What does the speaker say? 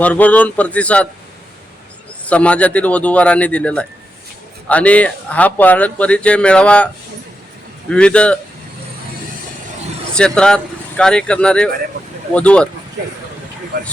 भरभरून प्रतिसाद समाजातील वधूवरांनी दिलेला आहे आणि हा पालक परिचय मेळावा विविध क्षेत्रात कार्य करणारे वधूवर.